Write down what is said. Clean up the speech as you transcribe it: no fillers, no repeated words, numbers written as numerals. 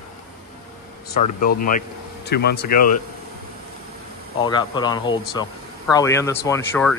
Started building like 2 months ago that all got put on hold, so probably end this one short.